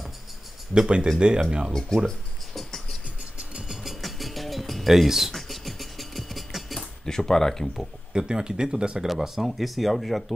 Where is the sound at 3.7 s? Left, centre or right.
Centre.